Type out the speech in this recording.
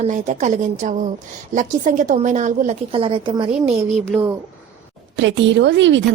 అయితే కలిగించవు. లక్కీ సంఖ్య 94, lucky colour అయితే మరి నేవీ బ్లూ. ప్రతిరోజు ఈ విధంగా.